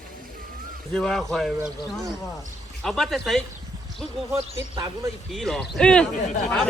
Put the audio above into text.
ที่ว่าข่อยแบบ เอามาแต่ใส่มึงกูโคตรติดตามกูเลยอีผีหรอก เออ ถาม